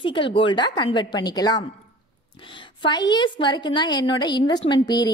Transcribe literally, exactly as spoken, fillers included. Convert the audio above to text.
Physical கோல்டாக convert பண்ணிக்கலாம். Five years வரைக்கும் தான் என்னோட இன்வெஸ்ட்மெண்ட் பீரியட்.